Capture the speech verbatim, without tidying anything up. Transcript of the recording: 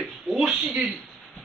大茂り。